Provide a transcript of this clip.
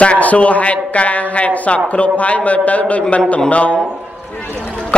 សាកសួរហេតុការហេតុសពគ្រប់ហើយ មើលទៅដូចមិនតំណង។